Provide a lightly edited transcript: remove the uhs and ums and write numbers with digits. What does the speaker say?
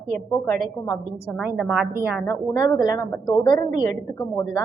எப்போ கிடைக்கும் அப்படின்னு சொன்னால், இந்த மாதிரியான உணவுகளை நம்ம தொடர்ந்து எடுத்துக்கும் போது தான்.